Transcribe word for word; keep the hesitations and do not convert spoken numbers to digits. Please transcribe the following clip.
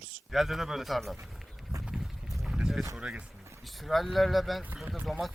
Gel dede böyle. Bu tarlada. Geç geç oraya geçsin. İsraillerle ben burada domates.